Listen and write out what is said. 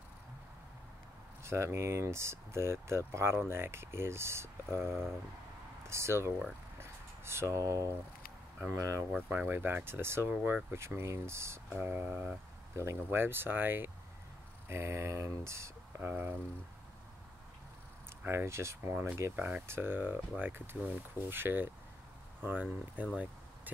So that means that the bottleneck is the silverwork. So I'm gonna work my way back to the silverwork, which means building a website, and I just want to get back to like doing cool shit on and like